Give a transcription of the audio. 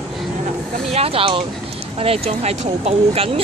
係啦，咁而家就我哋仲係徒步緊。